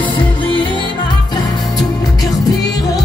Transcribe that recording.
Fait briller ma flamme, tout mon cœur.